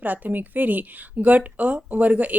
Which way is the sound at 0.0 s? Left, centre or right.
Right.